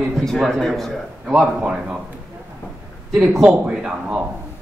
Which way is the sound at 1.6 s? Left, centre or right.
Centre.